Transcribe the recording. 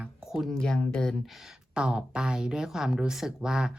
คุณยังเดินต่อไปด้วยความรู้สึกว่า